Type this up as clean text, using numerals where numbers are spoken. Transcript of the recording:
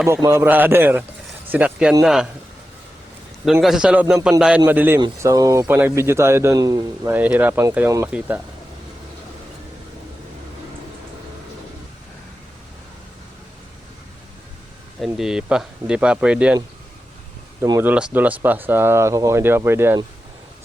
Mga brother. Sinakyan na. Doon kasi sa loob ng pandayan madilim. So pag nag-video tayo doon, mahihirapan kayong makita. Hindi pa pwede yan. Dumudulas-dulas pa sa kuko, hindi pa pwede yan.